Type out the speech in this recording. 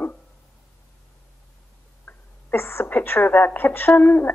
This is a picture of our kitchen.